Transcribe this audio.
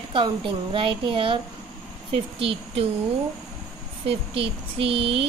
Counting right here 52, 53.